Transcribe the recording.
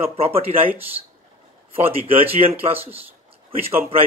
Of property rights for the Gurjian classes, which comprise